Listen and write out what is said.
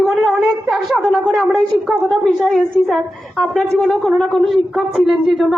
জীবনের অনেক ত্যাগ সাধনা করে আমরা এই শিক্ষকতা পেশায় এসেছি স্যার। আপনার জীবনেও কোনো না কোনো শিক্ষক ছিলেন, যে জন্য।